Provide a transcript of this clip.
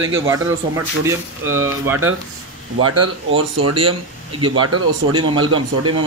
करेंगे वाटर और sodium, water और सोडियम, ये वाटर और सोडियम अमलगम।